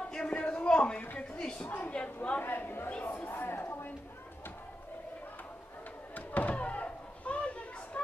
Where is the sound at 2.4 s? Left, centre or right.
Left.